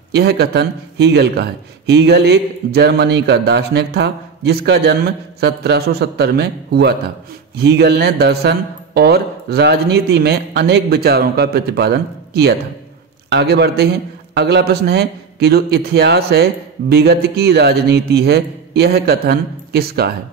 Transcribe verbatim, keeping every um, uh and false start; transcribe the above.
यह कथन हीगल का है। हीगल एक जर्मनी का दार्शनिक था जिसका जन्म सत्रह सौ सत्तर में हुआ था। हीगल ने दर्शन और राजनीति में अनेक विचारों का प्रतिपादन किया था। आगे बढ़ते हैं, अगला प्रश्न है कि जो इतिहास है विगत की राजनीति है, यह कथन किसका है?